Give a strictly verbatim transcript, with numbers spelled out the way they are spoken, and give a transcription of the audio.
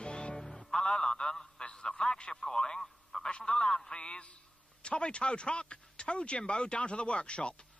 Hello, London. This is the flagship calling. Permission to land, please. Tommy Tow Truck, tow Jimbo down to the workshop.